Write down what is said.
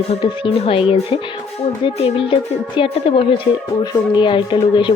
একটা সিন হয়ে গেছে। ও যে টেবিলটাতে চেয়ারটাতে বসেছে, ওর সঙ্গে আরেকটা লোক এসে।